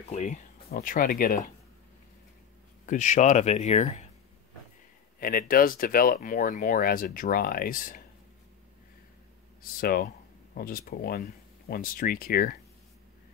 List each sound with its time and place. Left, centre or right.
0.1 s speech: left
2.9 s speech: left
5.2 s speech: left
9.6 s speech: left